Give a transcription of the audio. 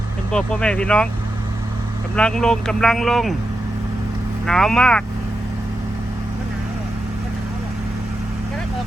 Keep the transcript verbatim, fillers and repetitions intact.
เป็นบ่พ่อแม่พี่น้อง กำลังลงกำลังลง หนาวมาก บ่หนาวหรอกบ่หนาวหรอกกำลังออก